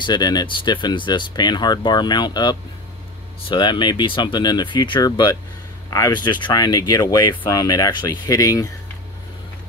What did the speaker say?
It and it stiffens this panhard bar mount up. So that may be something in the future, but I was just trying to get away from it actually hitting.